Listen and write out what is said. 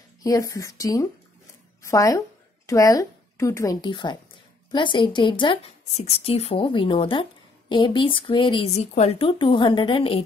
Here 15, 5, 12, 225 plus 8 8 are 64. We know that AB square is equal to 280.